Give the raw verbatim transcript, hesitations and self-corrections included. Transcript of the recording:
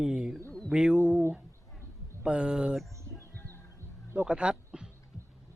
วิว เปิด โลกทัศน์